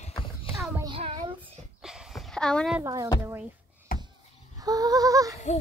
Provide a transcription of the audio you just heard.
Oh, my hands. I want to lie on the reef.